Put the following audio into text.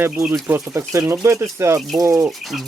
Будуть просто так сильно битися, бо.